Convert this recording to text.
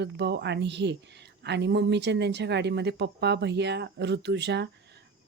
भाऊ आणि हे आणि मम्मीच्या आणि त्यांच्या गाडीमध्ये पप्पा, भैया, ऋतुजा.